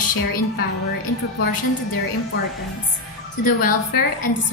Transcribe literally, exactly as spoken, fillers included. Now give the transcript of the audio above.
Share in power in proportion to their importance to the welfare and the